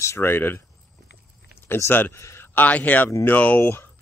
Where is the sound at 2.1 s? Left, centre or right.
Left.